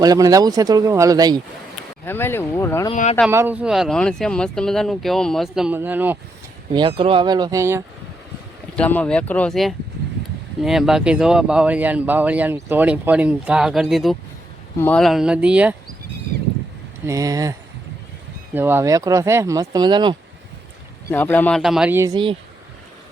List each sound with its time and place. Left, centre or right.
0.0 s speech: centre
2.0 s speech: centre
2.9 s speech: left
3.2 s speech: centre
6.7 s speech: right
8.7 s speech: centre
17.1 s speech: centre
18.5 s speech: centre
21.1 s speech: centre